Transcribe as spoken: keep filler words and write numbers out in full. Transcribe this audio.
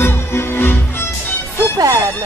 Szuper!